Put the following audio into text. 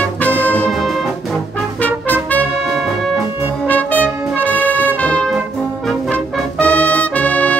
(no speech)